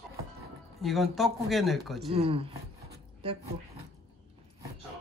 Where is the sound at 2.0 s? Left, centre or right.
Centre.